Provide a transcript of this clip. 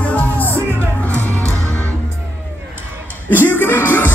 You give me.